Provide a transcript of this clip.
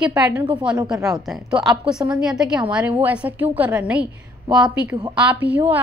Pattern को follow कर रहा होता है। तो आपको समझ नहीं आता कि हमारे वो ऐसा क्यों कर रहा है। नहीं, वो आप ही हो।